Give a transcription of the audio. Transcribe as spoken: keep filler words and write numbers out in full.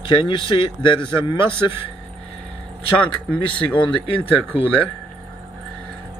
Can you see there is a massive chunk missing on the intercooler?